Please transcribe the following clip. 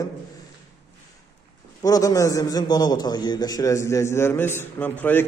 Burada mənzilimizin qonaq otağı yerləşir, əziz izləyicilərimiz. Mən proyekt